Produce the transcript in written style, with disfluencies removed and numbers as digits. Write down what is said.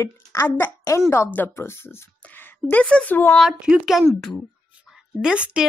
At the end of the process. This is what you can do. This tip.